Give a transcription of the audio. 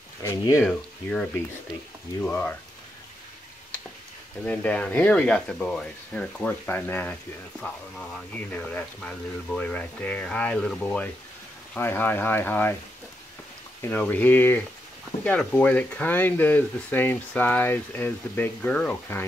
And you're a beastie. You are. And then down here we got the boys. And of course by now, if you're following along, you know that's my little boy right there. Hi, little boy. Hi, hi, hi, hi. And over here, we got a boy that kind of is the same size as the big girl, kind.